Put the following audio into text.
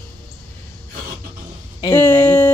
Eva.